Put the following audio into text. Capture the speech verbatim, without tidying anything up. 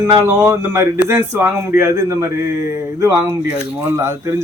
இந்த மாதிரி டிசைன்ஸ் வாங்க முடியாது, இந்த மாதிரி இது வாங்க முடியாது. முதல்ல அது தெரிஞ்சு.